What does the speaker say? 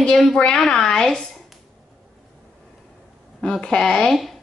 Give him brown eyes. Okay.